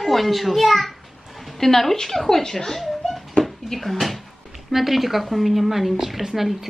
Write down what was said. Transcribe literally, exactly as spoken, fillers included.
Кончился. Ты на ручки хочешь? Иди ко мне. Смотрите, как у меня маленький краснолицый.